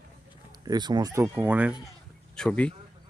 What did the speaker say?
এই সমস্ত উপবনের ছবি।